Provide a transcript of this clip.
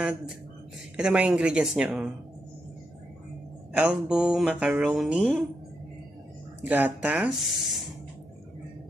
Ito mga ingredients niya, oh. Elbow macaroni, gatas,